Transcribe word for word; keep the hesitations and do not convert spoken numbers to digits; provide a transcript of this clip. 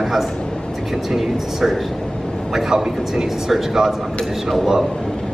Has to continue to search, like how we continue to search God's unconditional love.